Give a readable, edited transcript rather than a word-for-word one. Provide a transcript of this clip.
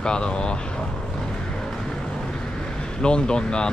ロンドンの。